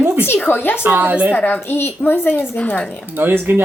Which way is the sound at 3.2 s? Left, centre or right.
Right.